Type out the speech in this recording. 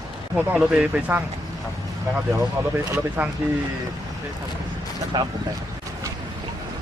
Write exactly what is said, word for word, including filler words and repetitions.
ผมต้องเอารถไปไปชั่ง นะครับ เดี๋ยวเอารถไปเอารถไปชั่งที่ ตามผมไปครับ